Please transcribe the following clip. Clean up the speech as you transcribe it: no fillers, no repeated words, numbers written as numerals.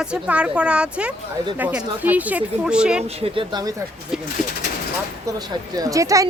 আছে, পার করা আছে। দেখেন 3 শেড 4 শেড, শেডের দামই থাকতেছে কিন্তু মাত্র 60 টাকা। যেটাই।